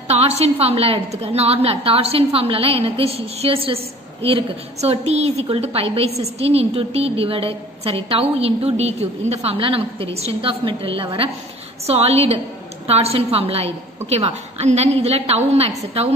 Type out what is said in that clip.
Torsion formula எடுத்துக்க. நார்மலாக torsion ஃபார்முலால எனக்கு ஷியர் ஸ்ட்ரெஸ் இருக்கு. So T is equal to pi by 16 into T divide, sorry, tau into d cube. இந்த formula நமக்கு தெரியும். ஸ்ட்ரென்த் ஆஃப் மெட்டீரியலில் வர solid torsion formula இது, ஓகேவா? அண்ட் then இதில் டவு மேக்ஸ். டவு.